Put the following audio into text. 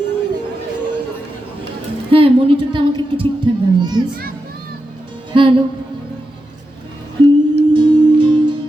হ্যাঁ, মনিটরটা আমাকে একটু ঠিকঠাক দেন প্লিজ। হ্যালো।